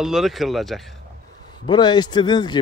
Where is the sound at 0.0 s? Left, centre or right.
Centre.